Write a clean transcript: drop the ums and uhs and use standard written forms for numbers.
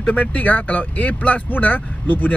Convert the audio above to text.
Automatic ah, kalau A plus pun ah, lu punya.